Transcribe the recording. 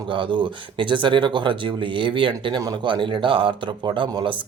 కాదు. నిజ శరీర కుహర జీవులు ఏవి అంటేనే మనకు అనిలిడా, ఆర్థ్రోపోడా, మొలస్కా.